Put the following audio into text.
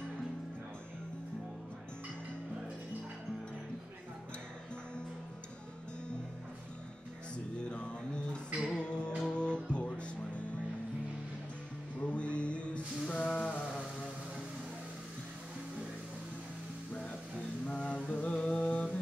Sit on this old porch swing where we used to ride, wrapped in my love.